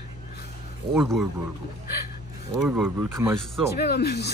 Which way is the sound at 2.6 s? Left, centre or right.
Centre.